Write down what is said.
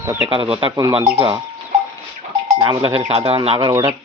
तर तेका जोताक पण बांधूचा नाही म्हटलं तरी साधारण नागर ओढत.